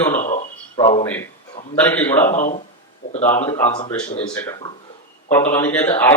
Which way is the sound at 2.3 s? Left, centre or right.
Left.